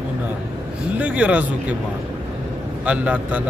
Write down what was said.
لږې ورځو کې به الله تعالی.